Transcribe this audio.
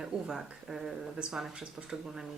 Uwag wysłanych przez poszczególne